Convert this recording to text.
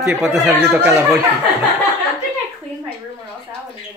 Και πότε θα βγει το καλαμπόκι. Good thing I cleaned my room or else that would have been.